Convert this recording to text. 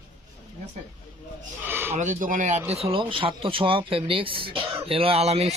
ঠিক আছে। আমাদের দোকানের অ্যাড্রেস হলো 706 ফেব্রিক্স, রেলওয়ে আলামিন।